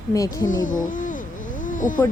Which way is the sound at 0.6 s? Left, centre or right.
Left.